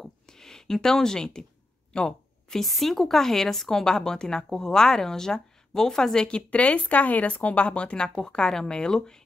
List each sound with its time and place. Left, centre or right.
0.0 s a sound: centre
1.9 s speech: left
2.5 s speech: centre